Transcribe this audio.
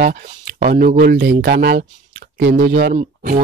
Angul, Dhenkanal, Keonjhar.